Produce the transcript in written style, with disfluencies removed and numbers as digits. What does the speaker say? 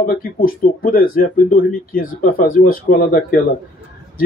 Obra que custou, por exemplo, em 2015, para fazer uma escola daquela de